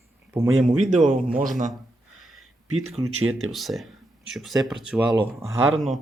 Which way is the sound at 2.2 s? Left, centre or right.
Centre.